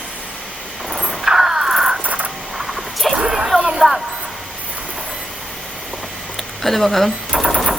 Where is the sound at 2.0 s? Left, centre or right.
Right.